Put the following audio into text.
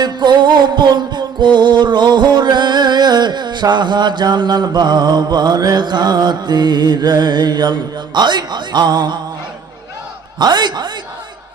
কবুল করো রে শাহজালাল বাবার খাতিরে। I I.